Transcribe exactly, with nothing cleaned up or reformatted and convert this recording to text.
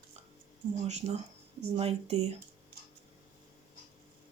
Можна знайти.